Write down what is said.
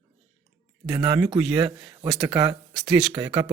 Динаміку є ось така стрічка, яка